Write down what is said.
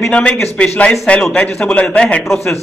में एक specialised cell होता है जिसे बोला जाता है हेट्रोसिस्ट।